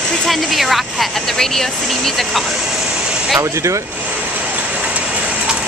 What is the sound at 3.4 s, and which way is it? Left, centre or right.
Speech, right.